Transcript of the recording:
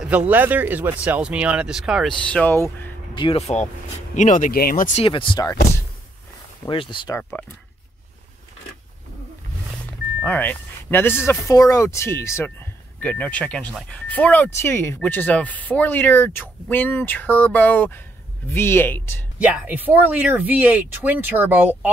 The leather is what sells me on it. This car is so beautiful. You know the game. Let's see if it starts. Where's the start button? All right. Now this is a 4OT, so good, no check engine light. 4OT, which is a 4-liter twin turbo V8. Yeah, a 4-liter V8 twin turbo.